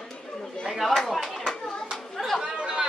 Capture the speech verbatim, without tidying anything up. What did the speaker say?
Venga, vamos.